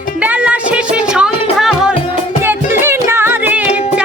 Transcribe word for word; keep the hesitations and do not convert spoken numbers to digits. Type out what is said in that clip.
বেলা শেষে সন্ধ্যা হল, দেখলি না রে।